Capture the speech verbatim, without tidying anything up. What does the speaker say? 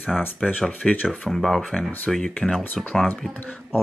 A special feature from Baofeng, so you can also transmit.